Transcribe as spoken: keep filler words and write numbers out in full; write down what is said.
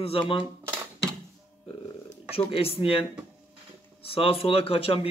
Zaman çok esneyen, sağa sola kaçan bir